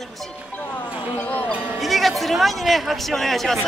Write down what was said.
指がつる前にね、拍手お願いします。